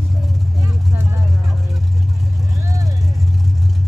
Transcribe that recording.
You said that, Riley.